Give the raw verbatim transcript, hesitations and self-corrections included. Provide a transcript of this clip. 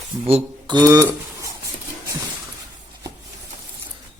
Book.